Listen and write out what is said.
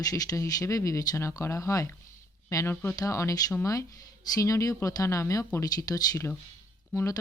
বৈশিষ্ট্য হিসেবে বিবেচনা করা হয়। ম্যানর প্রথা অনেক সময় সিনোরীয় প্রথা নামেও পরিচিত ছিল। মূলত।